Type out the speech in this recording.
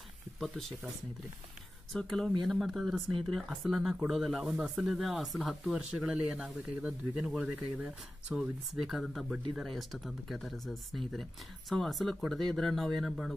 20% ಸ್ನೇಹಿತರೆ. ಸೊ ಕೆಲವೊಮ್ಮೆ ಏನು ಮಾಡ್ತಾ ಇದ್ದಾರೆ ಸ್ನೇಹಿತರೆ, ಅಸಲನ್ನು ಕೊಡೋದಿಲ್ಲ. ಒಂದು ಅಸಲಿದೆ, ಅಸಲು 10 ವರ್ಷಗಳಲ್ಲಿ ಏನಾಗಬೇಕಾಗಿದೆ, ದ್ವಿಗುಣಗೊಳ್ಬೇಕಾಗಿದೆ. ಸೊ ವಿಧಿಸಬೇಕಾದಂಥ ಬಡ್ಡಿ ದರ ಎಷ್ಟಂತ ಕೇಳ್ತಾರೆ ಸ್ನೇಹಿತರೆ. ಸೊ ಅಸಲು ಕೊಡದೇ ಇದ್ರೆ ನಾವು ಏನು.